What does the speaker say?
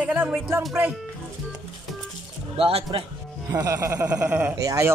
Teka lang, wait lang, pre. Bakit, pre? Kaya ayaw.